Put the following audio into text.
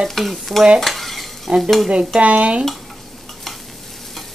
Let these sweat and do their thing.